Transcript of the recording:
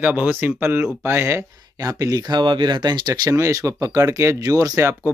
का बहुत सिंपल उपाय है, यहाँ पे लिखा हुआ भी रहता है इंस्ट्रक्शन में। इसको पकड़ के जोर से आपको।